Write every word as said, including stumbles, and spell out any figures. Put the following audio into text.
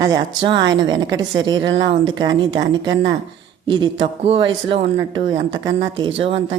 అది అచ్చం ఆయన వెనకటి శరీరంలా ఉంది. కానీ దానికన్నా ఇది తక్కువ వయసులో ఉన్నట్టు, ఎంతకన్నా తేజోవంతంగా.